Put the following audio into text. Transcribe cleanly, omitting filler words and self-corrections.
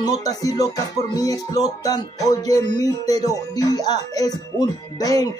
Notas y locas por mí explotan. Oye, mi teoría es un ben.